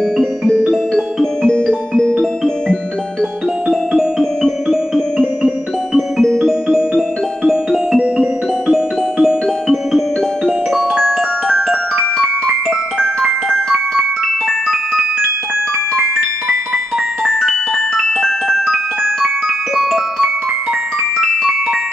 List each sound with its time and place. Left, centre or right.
0.2 s music: centre
3.6 s music: centre
8.2 s music: centre
10.7 s glockenspiel: centre
11.5 s glockenspiel: centre
13.0 s glockenspiel: centre
17.4 s marimba: centre
18.0 s glockenspiel: centre
19.7 s marimba: centre